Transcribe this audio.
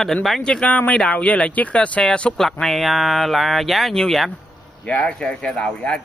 Định bán chiếc máy đào với lại chiếc xe xúc lật này là giá nhiêu vậy anh? Giá xe đào giá.